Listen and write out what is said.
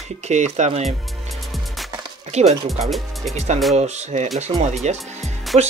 Que están... Aquí va dentro un cable y aquí están las almohadillas. Pues